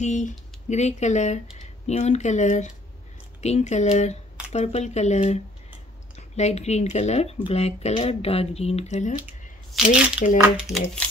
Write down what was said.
Grey color, neon color, pink color, purple color, light green color, black color, dark green color, red color. Let's